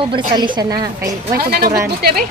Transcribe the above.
Pobre sa siya na kay way kulturan.